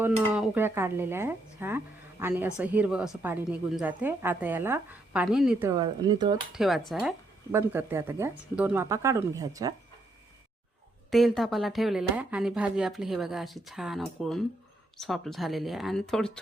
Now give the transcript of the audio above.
दोन उकळ्या काढलेल्या आहे छान आणि असं हिरवं असं पाणी निघून जाते. आता याला पाणी नितळत ठेवायचं आहे. बंद करते आता गॅस. दोन वाफा काढून घ्यायच्या. तेल तापाला ठेवलेलं आहे आणि भाजी आपली हे बघा अशी छान उकळून सॉफ्ट झालेली आहे आणि थोडी.